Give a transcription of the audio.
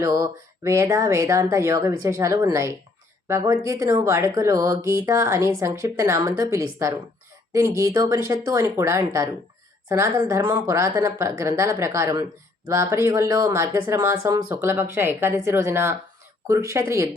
వేద, వేదాంత, యోగ విశేషాలు ఉన్నాయి. భగవద్గీతను వాడుకలో గీత అనే సంక్షిప్త నామంతో పిలుస్తారు. దీన్ని గీతోపనిషత్తు అని కూడా అంటారు. సనాతన ధర్మం పురాతన గ్రంథాల ప్రకారం ద్వాపరయుగంలో మార్గశిర మాసం శుక్లపక్ష ఏకాదశి రోజున కురుక్షేత్ర యుద్ధం.